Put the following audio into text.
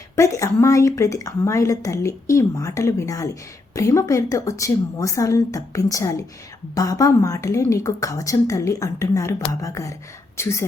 ప్రతి అమ్మాయి, ప్రతి అమ్మాయిల తల్లి ఈ మాటలు వినాలి. ప్రేమ పేరుతో వచ్చే మోసాలను తప్పించాలి. బాబా మాటలే నీకు కవచం తల్లి అంటున్నారు బాబాగారు. చూసారు.